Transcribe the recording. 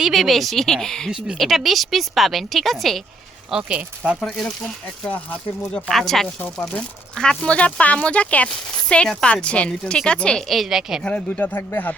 দিবে বেশি। হ্যাঁ, 20 পিস। এটা 20 পিস পাবেন, ঠিক আছে? ওকে। তারপরে এরকম একটা হাতের মোজা, পায়ের মোজা সহ পাবেন। হাত মোজা, পা মোজা, cap set cap set বা মিটেন পাচ্ছেন, ঠিক আছে? সেট বলে। এই দেখেন, এখানে দুইটা থাকবে হাত।